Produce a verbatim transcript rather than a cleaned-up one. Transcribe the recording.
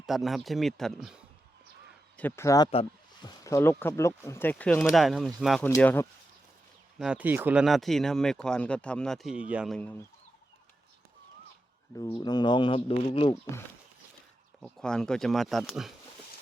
ตัดนะครับใช้มีดตัด ใช้พระตัดเขาลกครับลกใช้เครื่องไม่ได้นะครับมาคนเดียวครับ หน้าที่คนละหน้าที่นะครับแม่ควานก็ทำหน้าที่อีกอย่างหนึ่งครับ ดูน้องๆนะครับ ดูลูกๆพ่อควานก็จะมาตัด